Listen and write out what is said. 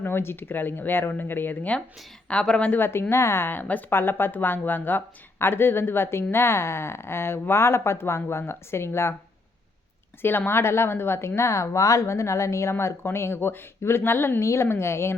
நோஞ்சிட்டு இருக்கிறாளுங்க, வேறு ஒன்றும் கிடையாதுங்க. அப்புறம் வந்து பார்த்திங்கன்னா ஃபஸ்ட் பல்லை பார்த்து வாங்குவாங்க. அடுத்தது வந்து பார்த்திங்கன்னா வாலை பார்த்து வாங்குவாங்க, சரிங்களா? சில மாடெல்லாம் வந்து பார்த்திங்கன்னா வால் வந்து நல்லா நீளமாக இருக்கணும். இவளுக்கு நல்ல நீளமுங்க. என்.